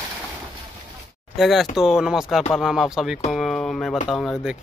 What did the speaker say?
Hey guys, तो नमस्कार प्रणाम आप सभी को। मैं बताऊंगा, देखिए।